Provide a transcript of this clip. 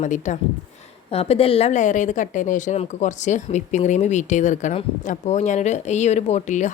മതി കേട്ടോ. അപ്പോൾ ഇതെല്ലാം ലെയർ ചെയ്ത് കട്ട് ചെയ്തതിന് ശേഷം നമുക്ക് കുറച്ച് whipping cream beat ചെയ്തെടുക്കണം. അപ്പോൾ ഞാനൊരു ഈ ഒരു ബോട്ടിൽ.